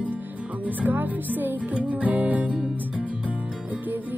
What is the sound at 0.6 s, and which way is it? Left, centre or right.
Music, right.